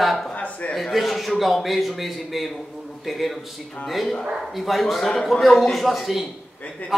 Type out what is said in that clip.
Ah, certo. Ele deixa enxugar um mês, um mês e meio no terreno do sítio dele e vai usando como eu uso assim. Eu entendi.